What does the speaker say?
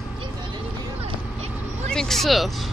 I think so.